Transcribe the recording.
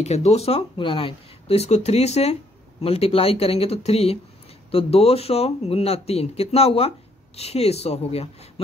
है, 200 गुना 9, तो इसको 3 से मल्टीप्लाई करेंगे तो 3, तो 200 गुना 3 कितना हुआ, 600 हो गया।